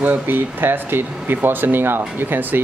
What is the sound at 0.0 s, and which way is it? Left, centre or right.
Speech, right.